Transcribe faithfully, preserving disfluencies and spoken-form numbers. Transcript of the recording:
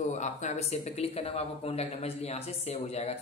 तो आपको यहाँ पे सेव पे क्लिक करना होगा, आपको कॉन्टैक्ट नंबर यहाँ से सेव हो जाएगा।